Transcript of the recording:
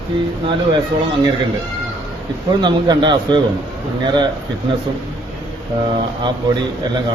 4 വയസ്സോളം അങ്ങേർക്കുണ്ട്. ഇപ്പോഴും നമുക്ക് കണ്ട അസൂയ തോന്നും. അങ്ങേരെ ഫിറ്റ്നസ്സും ആ ബോഡി എല്ലാം.